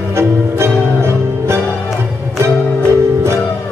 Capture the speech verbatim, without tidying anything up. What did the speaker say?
(no speech)